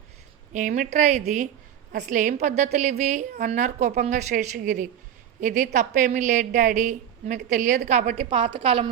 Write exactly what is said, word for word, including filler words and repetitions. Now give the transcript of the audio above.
ఏమిట్రా ఇది? అసలు ఏం పద్ధతులు ఇవి? అన్నారు కోపంగా శేషగిరి. ఇది తప్పేమీ లేదు డాడీ, మీకు తెలియదు కాబట్టి పాతకాలంలో.